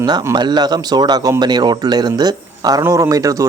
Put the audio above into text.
Mallakam soda company ரோட்டில் இருந்து 600 metre.